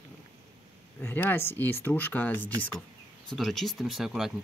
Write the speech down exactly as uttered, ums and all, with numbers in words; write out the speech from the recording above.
Грязь і стружка з дисків. Все тоже чистим, все акуратненько.